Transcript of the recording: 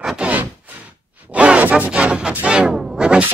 Og det, jeg vil så gerne have tre.